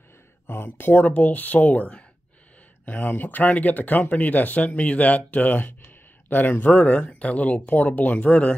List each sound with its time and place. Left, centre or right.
0.5 s speech: left